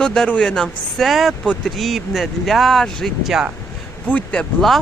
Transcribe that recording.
Хто дарує нам все потрібне для життя. Будьте.